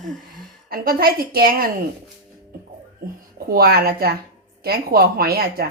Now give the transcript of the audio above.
อันคนไทยที่แกงอัน ครัวนะจ๊ะแกงขั่วหอยอ่ะจ้ะ